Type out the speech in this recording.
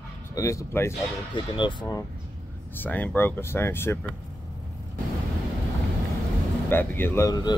So this is the place I've been picking up from. Same broker, same shipper. About to get loaded up.